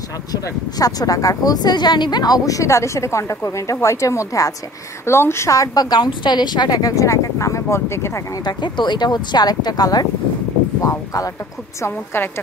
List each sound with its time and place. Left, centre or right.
0.3 s a woman's voice: left
5.9 s speech: left
8.5 s speech: left
10.8 s speech: left
11.8 s a woman's voice: left